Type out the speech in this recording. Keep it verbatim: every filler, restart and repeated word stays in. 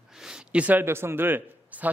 이스라엘 백성들.